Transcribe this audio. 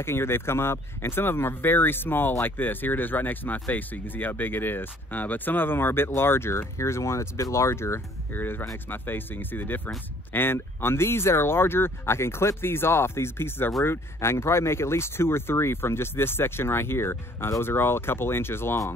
Year they've come up, and some of them are very small like this. Here it is right next to my face so you can see how big it is. But some of them are a bit larger. Here's the one that's a bit larger. Here it is right next to my face so you can see the difference. And on these that are larger, I can clip these off, these pieces of root, and I can probably make at least 2 or 3 from just this section right here. Those are all a couple inches long.